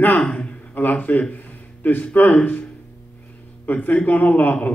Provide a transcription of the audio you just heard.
9, Allah said, disperse, but think on Allah.